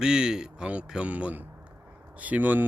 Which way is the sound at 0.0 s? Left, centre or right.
Centre.